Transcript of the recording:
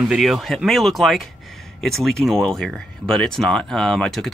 Video. It may look like it's leaking oil here, but it's not. I took it